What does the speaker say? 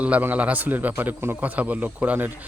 আল্লাহ এবং আল্লাহ রাসূলের ব্যাপারে কোনো কথা বললো, কোরআনের।